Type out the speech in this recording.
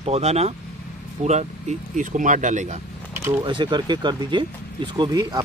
पौधा ना पूरा इसको मार डालेगा। तो ऐसे करके कर दीजिए। इसको भी आप।